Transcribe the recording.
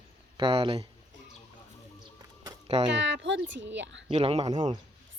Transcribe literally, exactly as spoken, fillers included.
กาอะไร กาหยัง กาพ่นสีอ่ะ อยู่หลังบ้านเฮาน่ะ